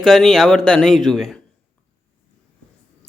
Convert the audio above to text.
ની આવરદા નહીં જુએ.